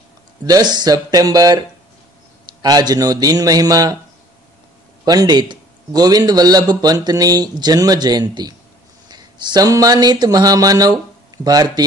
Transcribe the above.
10 September આજનો દિન મહિમા પંડિત ગોવિંદ વલ્લભ પંતની જન્મ જયંતિ. સન્માનિત મહામાનવ ભારતીય.